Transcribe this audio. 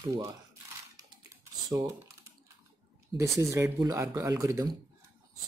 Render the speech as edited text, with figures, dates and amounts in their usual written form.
2R. So this is Red Bull algorithm.